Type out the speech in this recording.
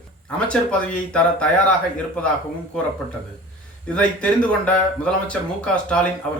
அமைச்சர் பதவியை தர தயாராக இருப்பதாகவும் கூறப்பட்டது. இதை தெரிந்து கொண்ட முதலமைச்சர் மு.க. ஸ்டாலின் அவர்கள்.